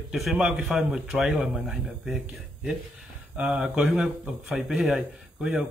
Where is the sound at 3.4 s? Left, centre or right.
Centre.